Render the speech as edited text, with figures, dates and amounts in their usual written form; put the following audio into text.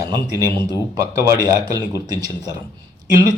అన్నం తినే ముందు పక్కవాడి ఆకలిని గుర్తించిన తరం. ఇల్లు.